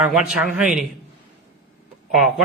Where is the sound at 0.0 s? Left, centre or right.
Centre.